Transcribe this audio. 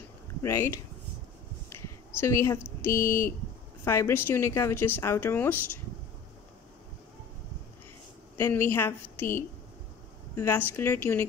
Right? So we have the fibrous tunica, which is outermost. Then we have the vascular tunica.